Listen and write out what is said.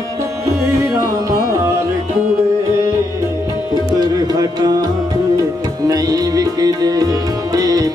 टक्करां मार कुड़े, पुत्तर हटां ते नेईं विकदे। एह्।